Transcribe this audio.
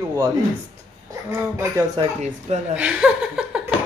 Jó a liszt. Megy az egész bele.